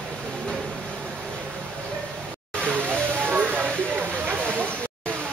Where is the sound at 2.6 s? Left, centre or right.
Right.